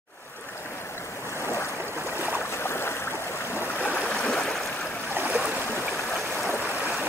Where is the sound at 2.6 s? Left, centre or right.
Left.